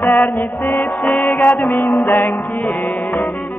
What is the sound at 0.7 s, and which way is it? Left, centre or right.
Music, left.